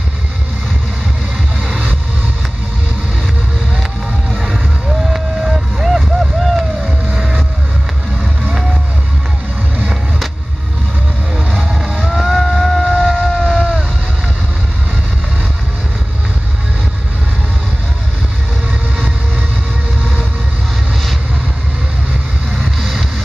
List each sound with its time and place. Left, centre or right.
1.6 s music: right
4.3 s music: centre
4.8 s a sound: centre
5.9 s boat: centre
12.1 s a sound: centre
22.6 s vehicle: centre